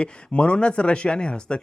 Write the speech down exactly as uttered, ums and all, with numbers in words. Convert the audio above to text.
म्हणूनच रशियाने हस्तक्षेप.